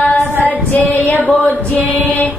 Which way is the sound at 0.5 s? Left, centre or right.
Left.